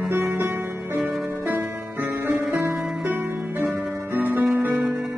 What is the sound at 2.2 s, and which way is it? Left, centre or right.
Music, right.